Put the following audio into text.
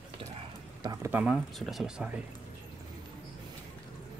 Tahap pertama sudah selesai.